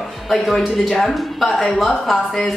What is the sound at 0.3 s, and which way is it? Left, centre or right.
A woman's voice, centre.